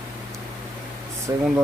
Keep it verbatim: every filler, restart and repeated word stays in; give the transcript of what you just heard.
Segundo.